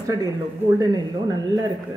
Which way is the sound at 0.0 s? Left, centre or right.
Centre.